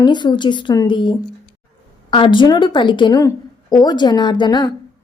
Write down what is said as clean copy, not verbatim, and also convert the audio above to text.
సూచిస్తుంది. అర్జునుడు పలికెను, ఓ జనార్దన!